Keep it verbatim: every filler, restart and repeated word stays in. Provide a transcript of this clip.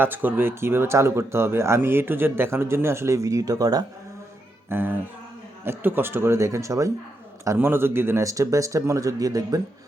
কাজ করবে, কীভাবে চালু করতে হবে, আমি এ টু জেড দেখানোর জন্য আসলে এই ভিডিওটা করা। একটু কষ্ট করে দেখেন সবাই আর মনোযোগ দিয়ে দেন, step by step মনোযোগ দিয়ে দেখবেন।